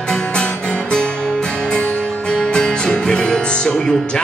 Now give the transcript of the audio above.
So baby, let's sell your